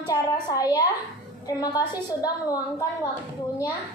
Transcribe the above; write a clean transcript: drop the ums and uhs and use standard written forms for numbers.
Cara saya, terima kasih sudah meluangkan waktunya.